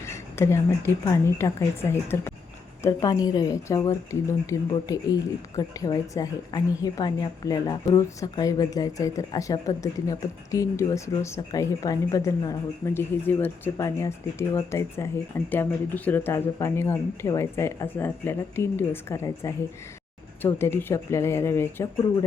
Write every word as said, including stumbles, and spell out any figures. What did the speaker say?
तर यामध्ये पाणी टाकायचं आहे. तर तर पाणी रव्याच्या वरती दोन तीन बोटे येईल इतकं ठेवायचं आहे आणि हे पाणी आपल्याला रोज सकाळी बदलायचं आहे. तर अशा पद्धतीने आपण तीन दिवस रोज सकाळी हे पाणी बदलणार आहोत. म्हणजे हे जे वरचे पाणी असते ते ओतायचं आहे आणि त्यामध्ये दुसरं ताजं पाणी घालून ठेवायचं आहे. असं आपल्याला तीन दिवस करायचं आहे. चौथ्या दिवशी आपल्याला या रव्याच्या कुरवड्या.